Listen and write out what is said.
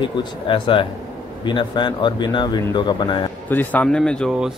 कुछ ऐसा है, बिना फैन और बिना विंडो का बनाया। तो जी सामने में जो